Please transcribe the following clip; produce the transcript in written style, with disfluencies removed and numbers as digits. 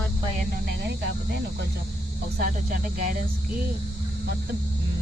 అవన్నీ ఉన్నాయి కానీ కాకపోతే నువ్వు కొంచెం ఒకసారి వచ్చా అంటే గైడెన్స్కి మొత్తం.